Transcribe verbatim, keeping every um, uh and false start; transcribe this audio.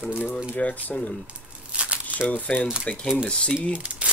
A new one, Jackson, and show the fans what they came to see.